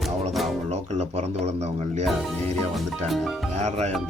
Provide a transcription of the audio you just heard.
அவ்வளோதான். அவங்க லோக்கலில் பிறந்து வளர்ந்தவங்க இல்லையா, நேரடியாக வந்துட்டாங்க. யாரா என்